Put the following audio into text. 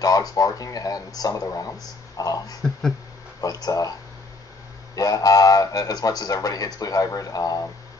Dogs barking and some of the rounds. But yeah, as much as everybody hates Blue Hybrid,